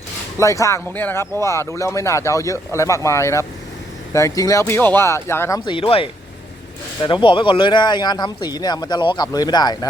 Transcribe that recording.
ไล่ข้างพวกเนี้ยนะครับเพราะว่าดูแล้วไม่น่าจะเอาเยอะอะไรมากมายนะครับ แต่จริงๆแล้วพี่ก็บอกว่าอยากจะทำสีด้วย แต่ผมบอกไว้ก่อนเลยนะไองานทำสีเนี่ยมันจะล้อกลับเลยไม่ได้นะ